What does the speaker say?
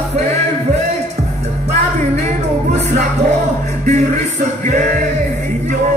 Fame, nagpabilin ubos na ko diri sa game. Inyo.